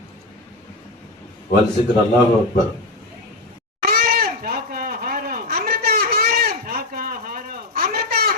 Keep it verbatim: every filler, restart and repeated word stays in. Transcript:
వల్ జిక్ర్ అల్లాహు అక్బర్. శాకాహారం. అమృతాహారం. శాకాహారం. అమృత.